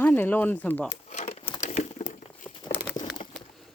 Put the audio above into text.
ทันได้หล่นซั่นบ่